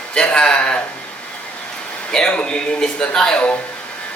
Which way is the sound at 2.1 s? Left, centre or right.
Centre.